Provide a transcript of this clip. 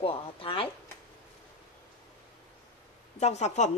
Của Thái. Dòng sản phẩm.